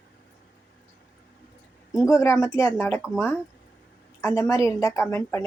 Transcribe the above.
உங்கள் கிராமத்துலேயே அது நடக்குமா? அந்த மாதிரி இருந்தால் கமெண்ட் பண்ணுங்கள்.